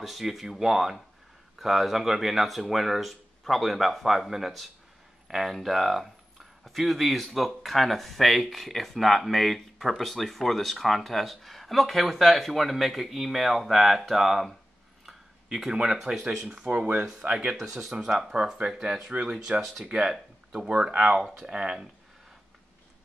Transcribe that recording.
To see if you won, because I'm going to be announcing winners probably in about 5 minutes. And a few of these look kind of fake, if not made purposely for this contest. I'm okay with that if you want to make an email that you can win a PlayStation 4 with. I get the system's not perfect, and it's really just to get the word out and